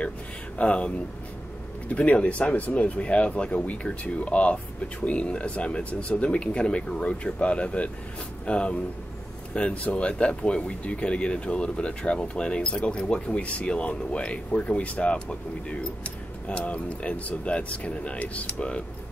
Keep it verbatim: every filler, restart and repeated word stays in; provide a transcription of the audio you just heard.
Um, depending on the assignment, sometimes we have like a week or two off between assignments, and so then we can kind of make a road trip out of it. Um, and so at that point, we do kind of get into a little bit of travel planning. It's like, okay, what can we see along the way? Where can we stop? What can we do? Um, and so that's kind of nice. But.